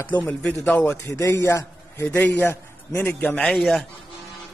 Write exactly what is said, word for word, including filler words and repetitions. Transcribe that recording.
لهم الفيديو دوت هديه هديه من الجمعية.